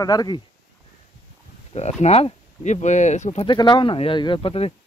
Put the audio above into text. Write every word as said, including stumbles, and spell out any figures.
डर गई। तो असनाद ये इसको फतेह कराओ ना यार, ये पता।